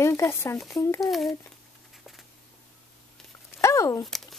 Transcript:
You got something good. Oh!